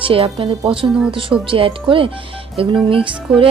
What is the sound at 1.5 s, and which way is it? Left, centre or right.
A woman's voice, centre.